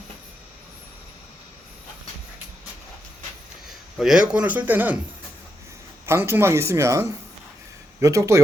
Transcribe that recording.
에어컨을 쓸 때는 방충망이 있으면 이쪽도.